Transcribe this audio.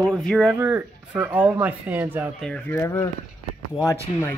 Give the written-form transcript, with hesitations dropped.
If you're ever, for all of my fans out there, if you're ever watching my